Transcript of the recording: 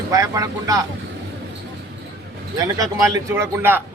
భయపడకుండా, వెనుకకు మళ్ళీ చూడకుండా.